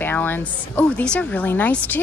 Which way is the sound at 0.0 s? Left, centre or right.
Centre.